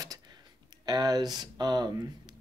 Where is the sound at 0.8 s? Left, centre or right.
Right.